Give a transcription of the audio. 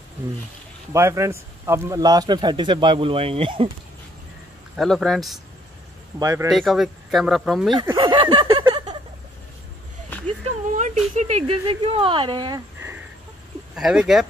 Bye friends, अब last में fatty से bye बुलवाएंगे। Hello friends, bye friends, take away camera from me. इसका मुंह और टी शर्ट एक जैसे क्यों आ रहे हैं? Have a gap.